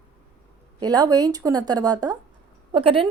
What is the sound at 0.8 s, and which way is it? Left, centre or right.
A woman's voice, centre.